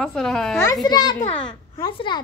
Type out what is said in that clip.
हंस रहा है, हंस रहा था, हंस रहा।